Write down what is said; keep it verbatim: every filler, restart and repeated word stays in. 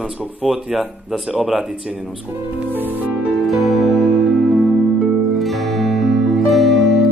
Fotija da se obrati cijenjenom skupu.